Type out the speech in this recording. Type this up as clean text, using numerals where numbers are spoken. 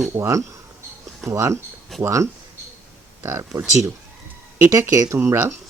1 1 1 তারপর 0। এটাকে তোমরা